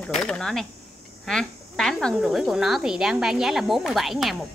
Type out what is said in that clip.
Rưỡi của nó này ha, 8 phân rưỡi của nó thì đang bán giá là 47.000 một.